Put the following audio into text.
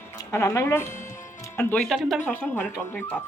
আর রান্নাগুলোর আর দইটা কিন্তু আমি সবসময় ঘরে টক দই পাতি।